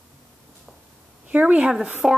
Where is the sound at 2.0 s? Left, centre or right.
Centre.